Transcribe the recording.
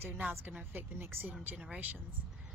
Do now is going to affect the next 7 generations.